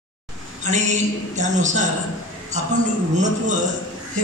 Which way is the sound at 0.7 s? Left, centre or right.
Right.